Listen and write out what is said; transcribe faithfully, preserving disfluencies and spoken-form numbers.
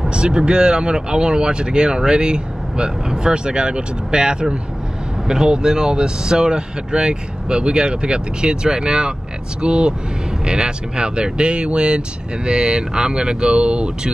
Super good. I'm gonna, I wanna watch it again already, but first I gotta go to the bathroom. Been holding in all this soda I drank, but we gotta go pick up the kids right now at school and ask them how their day went, and then I'm gonna go to